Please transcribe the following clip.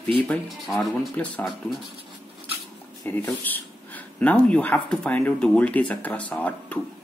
V by R1 plus R2. Any doubts? Now you have to find out the voltage across R2.